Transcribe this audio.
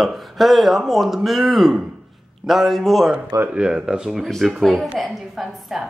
Hey, I'm on the moon. Not anymore. But yeah, that's what we could do. We should play with it and do fun stuff.